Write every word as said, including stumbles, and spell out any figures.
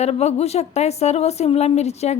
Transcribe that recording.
तर बघू शकताय, सर्व सिमला मिरच्या.